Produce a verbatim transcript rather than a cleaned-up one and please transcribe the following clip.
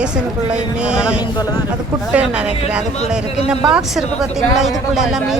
பேசனுக்குள்ளேயுமே அது குட்டைன்னு நினைக்கிறேன், அதுக்குள்ளே இருக்குது. இந்த பாக்ஸ் இருக்குது பார்த்தீங்களா, இதுக்குள்ளே எல்லாம் மீன்.